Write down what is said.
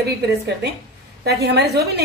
भी प्रेस कर दें ताकि हमारे जो भी नए।